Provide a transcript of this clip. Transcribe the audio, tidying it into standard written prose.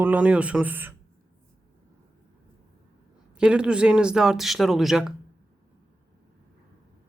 Zorlanıyorsunuz. Gelir düzeyinizde artışlar olacak.